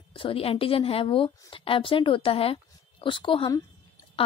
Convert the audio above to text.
Sorry antigen है वो absent होता है, उसको हम।